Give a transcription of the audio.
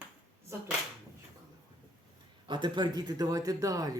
За туманочку коливання. А тепер, діти, давайте далі.